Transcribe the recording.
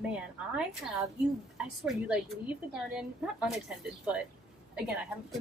Man, I swear you like leave the garden, not unattended, but again, I haven't pruned.